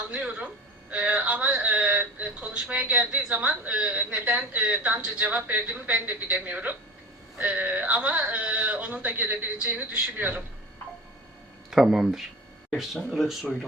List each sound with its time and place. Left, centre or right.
0.1 s speech: centre
3.3 s a woman's voice: right
11.7 s speech: centre